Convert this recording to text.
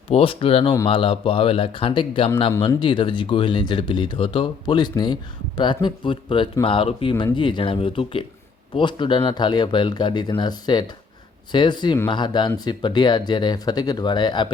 Post ડોડાનો માલ આપવા આવેલા ખાંડેક ગામના મનજી રવજી ગોહિલને ઝડપી લીધો હતો. પોલીસની પ્રાથમિક પૂછપરછમાં આરોપી મનજીએ જણાવ્યું હતું કે પોસ્ટ ડોડાના ઠાલિયા ભરેલ ગાડી તેના શેઠ શેરસિંહ મહાદાનસિંહ પઢિયાર, જે રહે ફતેગઢવાળાએ આપેલ.